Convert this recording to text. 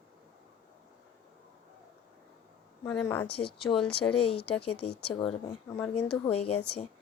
মানে মাছের ঝোল ছেড়ে এইটা খেতে ইচ্ছে করবে। আমার কিন্তু হয়ে গেছে।